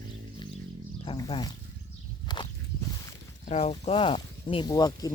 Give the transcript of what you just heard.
ข้างบ้าน เราก็มีบัวกิน